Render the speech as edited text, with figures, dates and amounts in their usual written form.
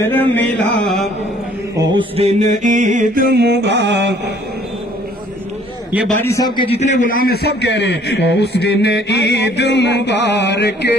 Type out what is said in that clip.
मिला उस दिन ईद मुबारक। ये बाजी साहब के जितने गुलाम हैं सब कह रहे हैं उस दिन ईद मुबारक।